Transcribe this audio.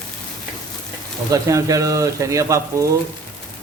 ఒక చెంచాడు శనగపప్పు.